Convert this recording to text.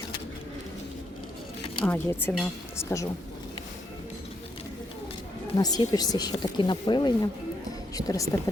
А, є ціна, скажу. На сіточці ще такі напилення. 450.